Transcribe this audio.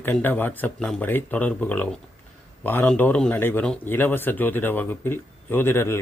கண்ட வாட்ஸ்அப் நம்பரை தொடர்பு கொள்ளவும். வாரந்தோறும் நடைபெறும் இலவச ஜோதிட வகுப்பில் ஜோதிடர்கள்.